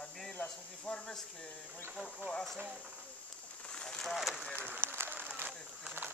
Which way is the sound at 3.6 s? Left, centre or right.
Centre.